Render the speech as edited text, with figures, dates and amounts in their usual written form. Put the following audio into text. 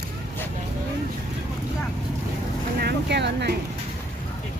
เอาน้ำแก้ร้อนใน